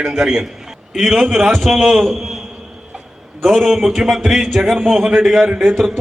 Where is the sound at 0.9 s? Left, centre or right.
Centre.